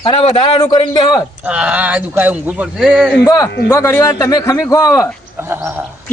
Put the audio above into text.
અને વધારાનું કરીને બેહો. આ દુખાય, ઊંઘવું પડશે. ઊંઘો ઊંઘો ઘણી વાર, તમે ખમી ખો હવે.